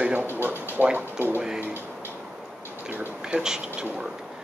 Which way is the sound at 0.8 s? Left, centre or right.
Right.